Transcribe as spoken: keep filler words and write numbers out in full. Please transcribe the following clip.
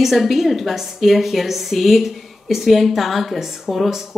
Dieser Bild, was ihr hier seht, ist wie ein Tageshoroskop.